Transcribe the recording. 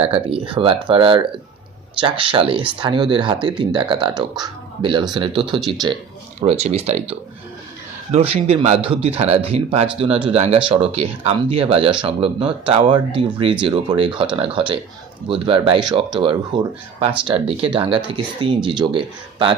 ডাকাতি। ভাটপাড়ার চাকশালে স্থানীয়দের হাতে ৩ ডাকাত আটক। বেলাল হোসেনের তথ্যচিত্রে রয়েছে বিস্তারিত। নরসিংদীর মাধবদী থানাধীন পাঁচদোনা ডাঙ্গা সড়কে আমদিয়া বাজার সংলগ্ন টাওয়ার ডি ব্রিজের উপরে ঘটনা ঘটে। বুধবার ২২ অক্টোবর ভোর ৫টার দিকে ডাঙ্গা থেকে সিএনজি যোগে ৫